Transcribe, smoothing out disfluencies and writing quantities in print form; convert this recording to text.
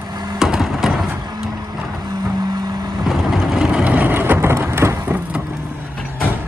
(no speech)